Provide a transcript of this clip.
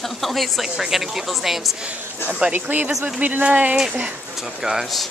I'm always like forgetting people's names. My buddy Cleve is with me tonight. What's up, guys?